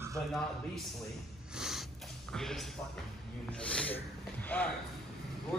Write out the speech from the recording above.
But not leastly, we get this fucking unit over here. All right. We're